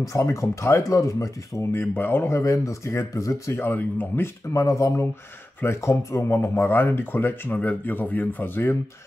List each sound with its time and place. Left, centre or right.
0.0 s speech: left
1.7 s speech: left
3.6 s speech: left
4.5 s speech: left